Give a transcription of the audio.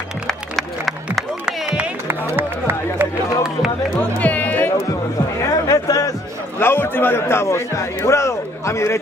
Esta es la última de octavos. Jurado, a mi derecha.